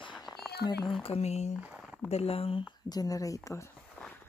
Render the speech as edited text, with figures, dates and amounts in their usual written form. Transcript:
Meron kami dalang generator.